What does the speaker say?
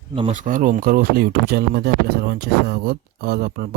नमस्कार, ओमकार भोसले यूट्यूब चॅनलमध्ये आपल्या सर्वांचे स्वागत. आज आपण.